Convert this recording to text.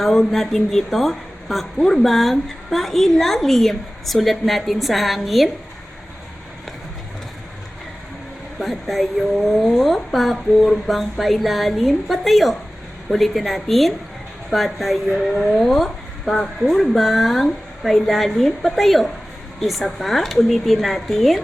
Tawag natin dito, pakurbang pailalim. Sulat natin sa hangin. Patayo, pakurbang pailalim, patayo. Ulitin natin. Patayo, pakurbang pailalim, patayo. Isa pa, ulitin natin.